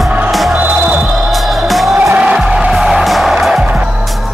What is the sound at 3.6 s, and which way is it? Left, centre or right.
Music, centre.